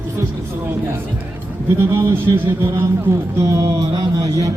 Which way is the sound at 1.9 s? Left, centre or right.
Right.